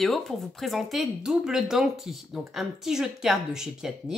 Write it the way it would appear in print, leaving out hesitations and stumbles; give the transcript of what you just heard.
Pour vous présenter Double Donkey, donc un petit jeu de cartes de chez Piatnik.